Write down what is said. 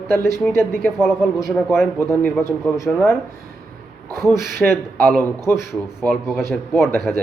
45 মিনিটের দিকে ফলাফল ঘোষণা করেন প্রধান নির্বাচন কমিশনার খোরশেদ আলম খসরু। ফল প্রকাশের পর দেখা যায়।